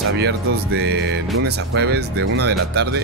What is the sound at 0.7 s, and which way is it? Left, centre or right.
Speech, right.